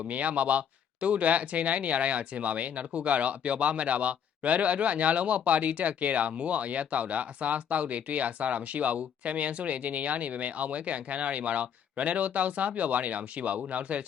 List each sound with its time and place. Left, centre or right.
0.1 s speech: right